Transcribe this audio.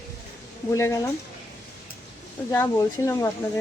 ভুলে গেলাম। তো যা বলছিলাম আপনাদের।